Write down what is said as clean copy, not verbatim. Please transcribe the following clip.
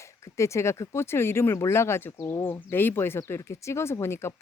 그때 제가 그 꽃을 이름을 몰라가지고 네이버에서 또 이렇게 찍어서 보니까.